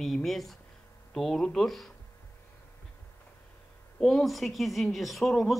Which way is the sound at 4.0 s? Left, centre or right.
Centre.